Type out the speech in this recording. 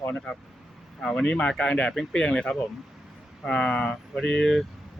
นะครับ วันนี้มากลางแดดเปรี้ยงๆเลยครับผม พอดี